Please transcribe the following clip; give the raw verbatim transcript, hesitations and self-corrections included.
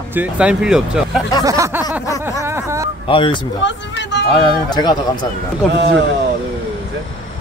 제 사인 필요 없죠? 아, 여기 있습니다. 고맙습니다. 아, 아니, 제가 더 감사합니다. 하나, 둘, 셋.